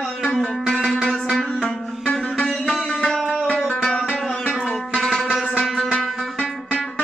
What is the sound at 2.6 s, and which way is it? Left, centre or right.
Music, centre.